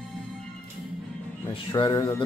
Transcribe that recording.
My shredder, the